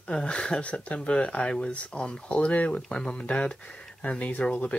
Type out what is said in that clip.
of September, I was on holiday with my mum and dad, and these are all the bits.